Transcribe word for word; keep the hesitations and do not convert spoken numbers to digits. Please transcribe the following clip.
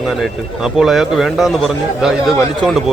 വാങ്ങാനായിട്ട്. അപ്പോൾ അയാൾക്ക് വേണ്ടാന്ന് പറഞ്ഞ് ഇതാ ഇത് വലിച്ചോണ്ട് പോയി.